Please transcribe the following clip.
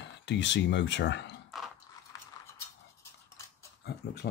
DC motor. That looks like